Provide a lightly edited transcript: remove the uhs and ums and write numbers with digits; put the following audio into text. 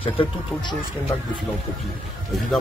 C'était tout autre chose qu'un acte de philanthropie. Évidemment.